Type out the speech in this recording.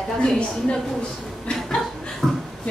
旅行的故事。